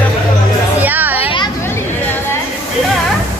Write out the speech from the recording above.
Ja, hè? Ja, dat wil ik wel, hè. Ja.